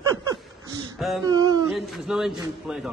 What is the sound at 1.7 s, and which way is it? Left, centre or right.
A man's voice, centre.